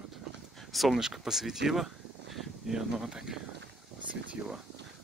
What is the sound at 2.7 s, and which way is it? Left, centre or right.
Speech, centre.